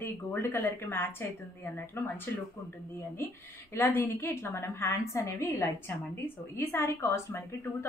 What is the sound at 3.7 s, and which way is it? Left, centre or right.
A woman's voice, left.